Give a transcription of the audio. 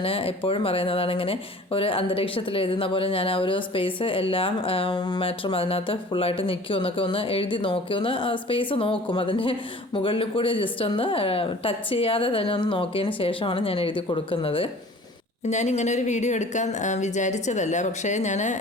എപ്പോഴും പറയുന്നതാണ്, ഇങ്ങനെ ഒരു അന്തരീക്ഷത്തിൽ എഴുതുന്ന പോലെ ഞാൻ ആ ഒരു സ്പേസ് എല്ലാം മാറ്ററും അതിനകത്ത് ഫുള്ളായിട്ട് നിൽക്കുമെന്നൊക്കെ ഒന്ന് എഴുതി നോക്കി, ഒന്ന് സ്പേസ് നോക്കും. അതിന്റെ മുകളിൽ കൂടി ജസ്റ്റ് ഒന്ന് ടച്ച് ചെയ്യാതെ തന്നെ ഒന്ന് നോക്കിയതിന് ശേഷമാണ് ഞാൻ എഴുതി കൊടുക്കുന്നത്. ഞാനിങ്ങനെ ഒരു വീഡിയോ എടുക്കാൻ വിചാരിച്ചതല്ല, പക്ഷേ ഞാൻ